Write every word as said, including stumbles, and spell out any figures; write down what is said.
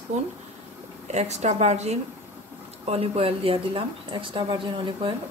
Spoon extra virgin olive oil দিয়া দিলাম, extra virgin olive oil.